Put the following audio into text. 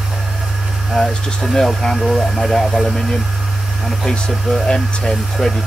It's just a knurled handle that I made out of aluminium and a piece of M10 threaded